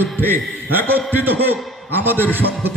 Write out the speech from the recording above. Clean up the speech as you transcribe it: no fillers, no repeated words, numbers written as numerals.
বিরুদ্ধে একত্রিত হোক আমাদের সংহতি।